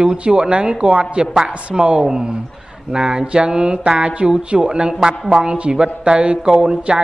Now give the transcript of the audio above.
ជក់ហ្នឹងគាត់ជាបស្មោមណា។ អញ្ចឹងតាជូជក់នឹងបាត់បង់ជីវិតទៅ កូនចៅ។